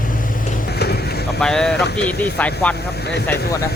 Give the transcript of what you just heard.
ต่อไปร็อกกี้ที่สายควันครับไม่ได้สายสวดนะ